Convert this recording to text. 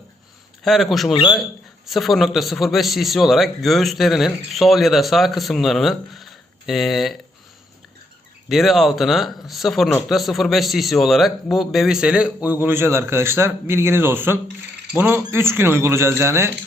Her kuşumuza 0.05 cc olarak göğüslerinin sol ya da sağ kısımlarının deri altına 0.05 cc olarak bu Bevisel'i uygulayacağız arkadaşlar. Bilginiz olsun. Bunu 3 gün uygulayacağız yani.